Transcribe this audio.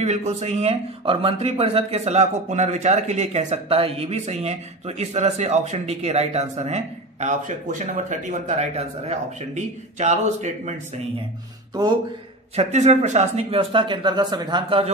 बिल्कुल सही है, और मंत्रिपरिषद के सलाह को पुनर्विचार के लिए कह सकता है, ये भी सही है। तो इस तरह से ऑप्शन डी के राइट आंसर है। Option question number 31 का राइट आंसर है ऑप्शन डी, चारों स्टेटमेंट सही हैं। तो छत्तीसगढ़ प्रशासनिक व्यवस्था के अंतर्गत संविधान का जो